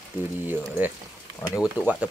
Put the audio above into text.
Tu dio deh. Ha, ni untuk wak.